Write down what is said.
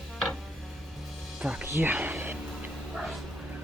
Так, є.